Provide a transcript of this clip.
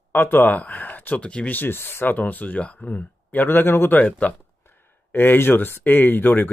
あとは、ちょっと厳しいです。あとの数字は。うん。やるだけのことはやった。以上です。鋭意努力。